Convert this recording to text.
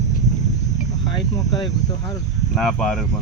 હાઈટમાં કરાવ્યું તો સારું. ના પારે પણ.